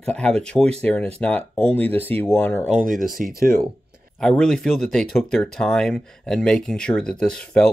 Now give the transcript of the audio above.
have a choice there and it's not only the C1 or only the C2. I really feel that they took their time and making sure that this felt